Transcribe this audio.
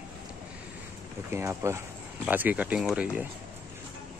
देखिए यहाँ पर बांस की कटिंग हो रही है।